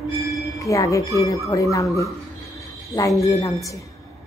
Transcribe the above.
কে আগে কে পরে নামবে, লাইন দিয়ে নামছে।